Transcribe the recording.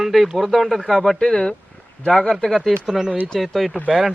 అంటే ఈ బురద ఉంటుంది కాబట్టి జాగ్రత్తగా తీస్తున్నాను. ఈ చేతితో ఇటు బ్యాలెన్స్.